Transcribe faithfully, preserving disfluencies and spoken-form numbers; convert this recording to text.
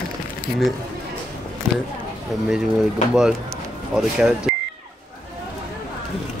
Ni, ni. Amazing with Gumball. All the characters.